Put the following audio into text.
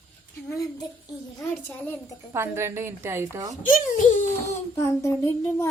ഞങ്ങൾ എന്ത് ഈറ അടിച്ചാലും എന്തൊക്കെ. 12 മിനിറ്റ് ആയിട്ടോ. 12 മിനിറ്റ്.